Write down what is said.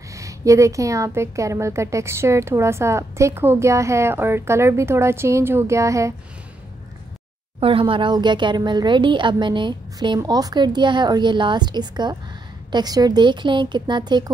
ये देखें यहाँ पे कैरमल का टेक्सचर थोड़ा सा थिक हो गया है और कलर भी थोड़ा चेंज हो गया है और हमारा हो गया कैरमल रेडी। अब मैंने फ्लेम ऑफ कर दिया है और ये लास्ट इसका टेक्सचर देख लें कितना थिक।